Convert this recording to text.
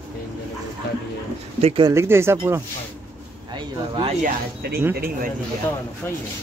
ठीक है, लिख दियो हिसाब पूरा।